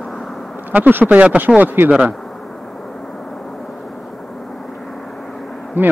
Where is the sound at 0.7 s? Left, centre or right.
Right.